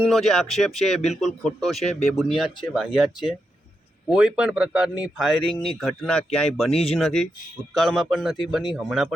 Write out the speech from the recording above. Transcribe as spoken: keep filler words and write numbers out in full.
નો જે આક્ષેપ છે એ બિલકુલ ખોટો છે, બેબુનિયાદ છે, વાહિયાત છે. કોઈ પણ પ્રકારની ફાયરિંગની ઘટના ક્યાંય બની જ નથી, ભૂતકાળમાં પણ નથી બની, હમણાં પણ.